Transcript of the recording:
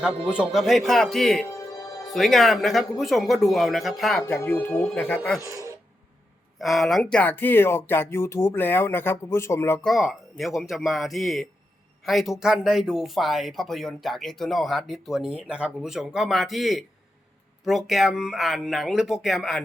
ครับคุณผู้ชมครับให้ภาพที่ สวยงามนะครับ คุณผู้ชมก็ดูเอานะครับ ภาพจาก YouTube นะครับอ่ะหลังจากที่ออกจาก YouTube แล้วนะครับ คุณผู้ชมเราก็เดี๋ยวผมจะมาที่ ให้ทุกท่านได้ดูไฟล์ภาพยนตร์จาก external hard disk ตัวนี้นะครับ คุณผู้ชมก็มาที่ โปรแกรมอ่านหนังหรือโปรแกรมอ่าน